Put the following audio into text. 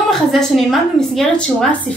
מחזה שנלמד במסגרת שיעורי הספרות.